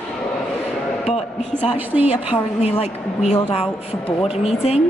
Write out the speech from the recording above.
But he's actually apparently like wheeled out for board meeting.